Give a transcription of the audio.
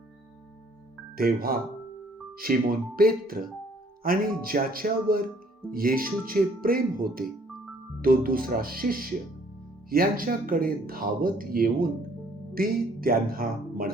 तेव्हा शिमोन पेत्र आणि ज्याच्यावर येशूचे प्रेम होते तो दुसरा शिष्य यांच्याकडे धावत येऊन ती त्यांना म्हणाली.